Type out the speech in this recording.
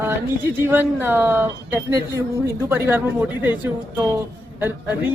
નિજી જીવન, ડેફિનેટલી હું હિન્દુ પરિવારમાં મોટી થઈ છું તો.